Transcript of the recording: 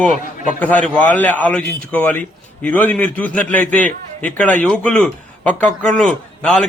ఒక్కసారి వాళ్ళే ఆలోచించుకోవాలి. ఈ రోజు మీరు చూసినట్లయితే ఇక్కడ యువకులు ఒక్కొక్కరు 4